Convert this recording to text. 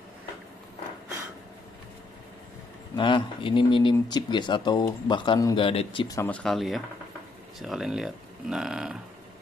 Nah, ini minim chip guys, atau bahkan nggak ada chip sama sekali ya. Bisa kalian lihat. Nah.